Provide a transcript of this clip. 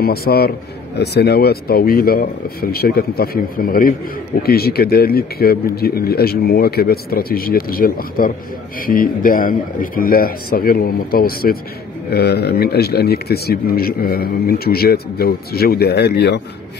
مسار سنوات طويلة في شركة نطافيم في المغرب، وكيجي كذلك لأجل مواكبة استراتيجية الجيل الأخضر في دعم الفلاح الصغير والمتوسط من أجل أن يكتسب منتوجات ذات جودة عالية.